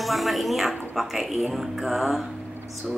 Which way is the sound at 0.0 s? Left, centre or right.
Centre.